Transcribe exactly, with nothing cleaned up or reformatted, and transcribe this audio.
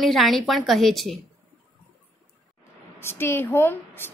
રાણી પણ કહે છે. Stay home.